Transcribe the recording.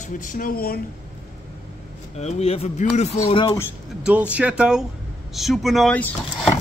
With snow on. We have a beautiful rose Dolcetto, super nice.